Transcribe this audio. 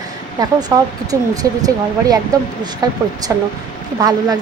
দেখো সব কিছু মুছে টুছে ঘর বাড়ি একদম পরিষ্কার পরিচ্ছন্ন, কি ভালো লাগছে।